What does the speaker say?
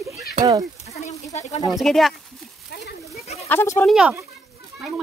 Oh. Asa na yung isa? Oh, sige diya. Asan posporo ninyo?